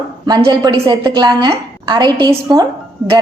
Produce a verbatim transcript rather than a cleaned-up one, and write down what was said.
மஞ்சள் பொடி சேர்த்துக்கலாங்க. அரை டீஸ்பூன்.